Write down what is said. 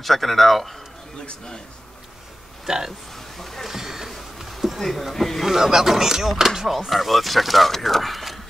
Checking it out. Looks nice. It does. I don't know about the manual controls. All right, well, let's check it out here.